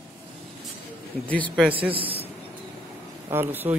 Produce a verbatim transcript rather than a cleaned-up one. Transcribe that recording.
This passage also.